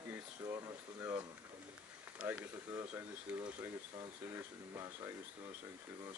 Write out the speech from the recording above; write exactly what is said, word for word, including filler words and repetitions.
Και εις τους αιώνας των αιώνων. Άγιος ο Θεός, Άγιος ισχυρός, Άγιος θάνατος, ελέησον ημάς, Άγιος Θεός, Άγιος ισχυρός.